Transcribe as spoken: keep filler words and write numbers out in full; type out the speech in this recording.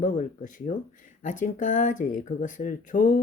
먹을 것이요 아침까지 그것을.